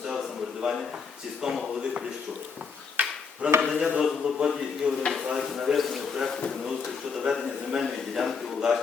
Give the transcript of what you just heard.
Місцевого самоврядування сільському голові Кліщук. Про надання дозволу Боді Ігорю Михайловичу на виготовлення проекту землеустрою щодо ведення земельної ділянки у власність.